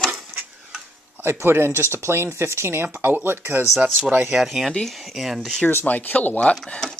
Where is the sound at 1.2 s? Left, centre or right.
Right.